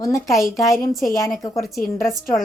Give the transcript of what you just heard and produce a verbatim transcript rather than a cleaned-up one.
ഒന്ന് കൈകാര്യം ചെയ്യാനൊക്കെ കുറച്ച് ഇൻട്രസ്റ്റ് ഉള്ള.